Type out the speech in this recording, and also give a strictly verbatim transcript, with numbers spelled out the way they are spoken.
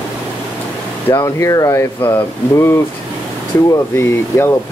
Down here I've uh, moved two of the yellow